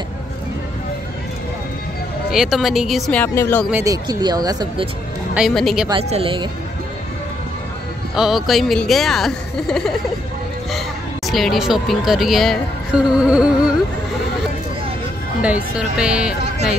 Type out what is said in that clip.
ये तो मनी की इसमें आपने व्लॉग में देख ही लिया होगा सब कुछ। अभी मनी के पास चलेंगे। ओ कोई मिल गया। लेडी शॉपिंग कर रही है। 250 रुपये, 250।